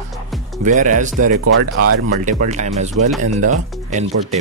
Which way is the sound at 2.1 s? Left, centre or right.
Centre.